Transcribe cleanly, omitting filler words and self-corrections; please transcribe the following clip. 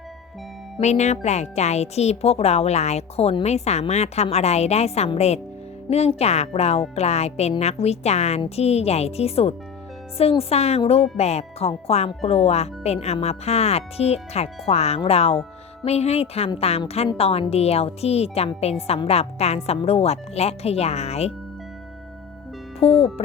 ไม่น่าแปลกใจที่พวกเราหลายคนไม่สามารถทำอะไรได้สำเร็จ เนื่องจากเรากลายเป็นนักวิจารณ์ที่ใหญ่ที่สุด ซึ่งสร้างรูปแบบของความกลัวเป็นอัมพาตที่ขัดขวางเราไม่ให้ทำตามขั้นตอนเดียวที่จำเป็นสำหรับการสำรวจและขยาย ผู้